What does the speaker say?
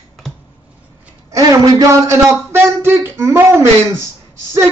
And we've got an Authentic Moments